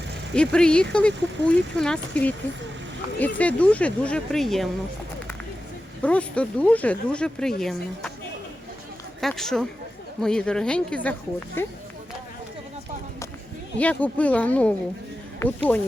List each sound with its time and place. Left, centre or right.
0.3 s speech: centre
6.0 s speech: centre
9.2 s speech: centre
13.7 s speech: centre